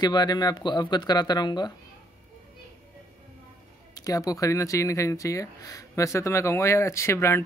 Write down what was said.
के बारे में आपको अवगत कराता रहूँगा कि आपको ख़रीदना चाहिए नहीं ख़रीदना चाहिए। वैसे तो मैं कहूँगा यार अच्छे ब्रांड।